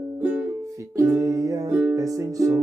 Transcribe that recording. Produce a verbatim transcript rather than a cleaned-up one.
Fiquei até sem som.